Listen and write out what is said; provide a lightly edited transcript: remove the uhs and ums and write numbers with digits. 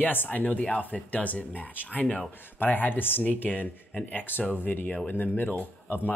Yes, I know the outfit doesn't match. I know, but I had to sneak in an EXO video in the middle of my